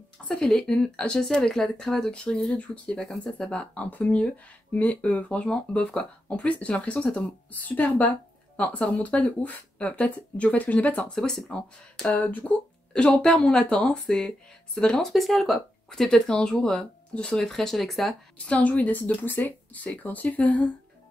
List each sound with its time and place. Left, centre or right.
0.3 s speech: centre
11.1 s speech: centre
12.2 s speech: left
13.1 s speech: centre
18.4 s speech: centre